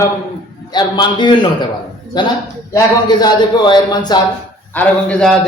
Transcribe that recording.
এর মান বিভিন্ন হতে পারে, তাই না? এক অঙ্কে যা দেখবে ওয়াই এর মান 4, আর এক অঙ্কে যা।